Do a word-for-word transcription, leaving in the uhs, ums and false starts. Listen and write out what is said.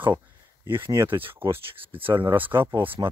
Их нет, этих косточек. Специально раскапывал, смотрел.